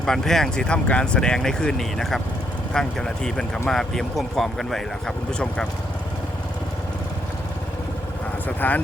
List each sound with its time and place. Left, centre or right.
0.0 s speech: centre
8.4 s speech: centre